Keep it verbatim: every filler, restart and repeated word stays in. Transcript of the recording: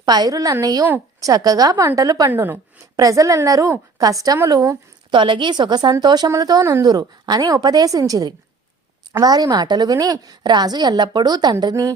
పైరులన్నయు చక్కగా పంటలు పండును. ప్రజలెల్లరూ కష్టములు తొలగి సుఖ సంతోషములతో నుందురు అని ఉపదేశించిరి. వారి మాటలు విని రాజు ఎల్లప్పుడూ తండ్రిని.